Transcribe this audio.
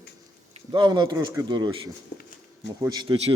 Да, вона трошки дорожча. Ну, хочете.